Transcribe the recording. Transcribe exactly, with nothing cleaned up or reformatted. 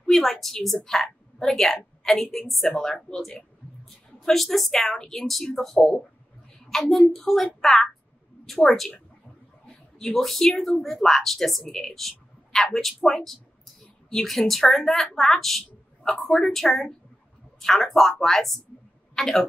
We like to use a pen, but again, anything similar will do. Push this down into the hole and then pull it back towards you. You will hear the lid latch disengage, at which point you can turn that latch a quarter turn counterclockwise and open.